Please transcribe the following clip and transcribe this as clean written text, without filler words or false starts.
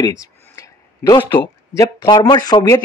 दोस्तों, जब former Soviet